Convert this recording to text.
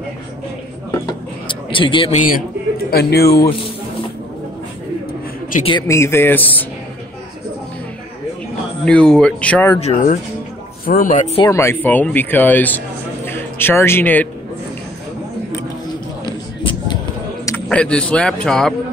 To get me this new charger for my phone, because charging it at this laptop.